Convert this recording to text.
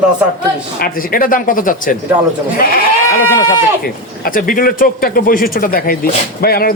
38। 38। এটার দাম কত চাচ্ছেন? এটা আলোচনা। আলোচনা সাপেক্ষে। আচ্ছা, বিটলের চোখটা একটু বৈশিষ্ট্যটা দেখাই দিই ভাই আমরা।